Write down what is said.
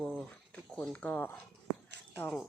ทุกคนก็ ต้อง